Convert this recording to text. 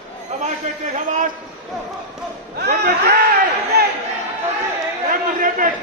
शाबाश बेटे, शाबाश।